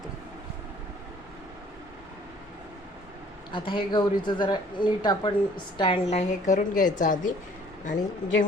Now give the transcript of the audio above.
आता हे गौरीचं जरा नीट आपण स्टँडला हे करून घ्यायचं आधी आणि जेव्हा.